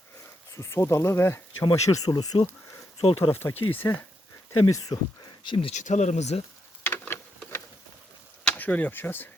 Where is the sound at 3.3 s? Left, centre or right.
Left.